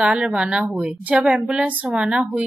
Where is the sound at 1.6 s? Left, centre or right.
Centre.